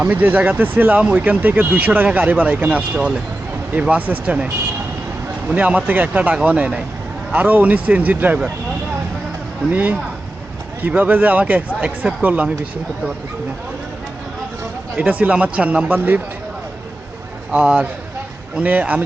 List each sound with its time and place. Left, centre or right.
0.0 s speech: right
5.5 s speech: right
9.7 s speech: right
14.9 s speech: right
15.9 s speech: right
17.5 s speech: right